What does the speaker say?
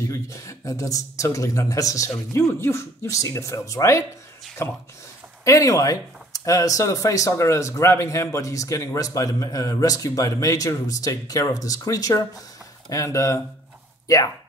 That's totally not necessary. You've seen the films, right? Come on. Anyway, so the facehugger is grabbing him, but he's getting rescued by the Major, who's taking care of this creature. And yeah.